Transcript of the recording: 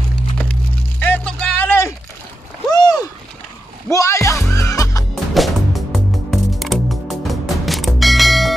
Eto ka, Ale! Woo! Buaya!